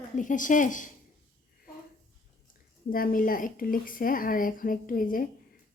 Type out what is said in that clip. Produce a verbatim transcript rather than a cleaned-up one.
লেখা শেষ। জামিলা একটু লিখছে, আর এখন একটু এই যে।